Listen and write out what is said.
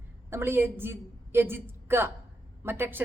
നമ്മൾ യജിദ്ക മറ്റക്ഷര.